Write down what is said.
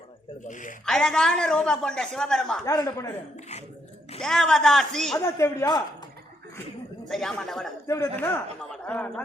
அழகான ரூபம் கொண்ட சிவபெருமான். யார் என்ன பண்ணாரு? தேவதாசி. அதான் தேவடியா? சரி, ஆமாண்டா, வாடா. தேவடியா தானே? ஆமா, வாடா.